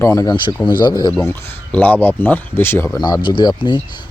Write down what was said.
অনেকাংশে কমে যাবে এবং লাভ আপনার বেশি হবে না। আর যদি আপনি